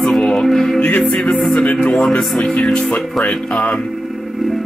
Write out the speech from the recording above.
You can see this is an enormously huge footprint.